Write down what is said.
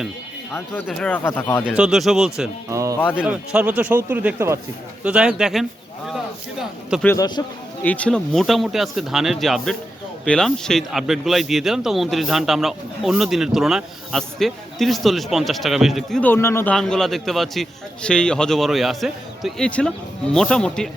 আমি 1400 টাকা কথা খাওয়া দিলাম। 1400 বলছেন। খাওয়া দিলাম। সর্বোচ্চ 70 দেখতে পাচ্ছি। তো যাই হোক দেখেন। তো প্রিয় দর্শক, এই ছিল মোটামুটি আজকে ধানের যে আপডেট পেলাম সেই আপডেটগুলাই দিয়ে দিলাম। তো 29 ধানটা আমরা অন্য দিনের তুলনায় আজকে 30, 40, 50 টাকা বেশি দেখতে, কিন্তু অন্যান্য ধানগুলো দেখতে পাচ্ছি সেই হযবরই আছে। তো এই ছিল মোটামুটি।